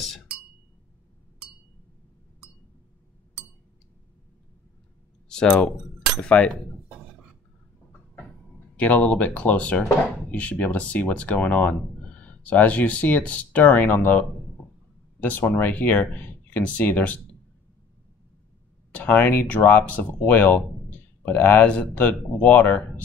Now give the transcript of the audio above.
So if I get a little bit closer, you should be able to see what's going on. So as you see it stirring on this one right here, you can see there's tiny drops of oil, but as the water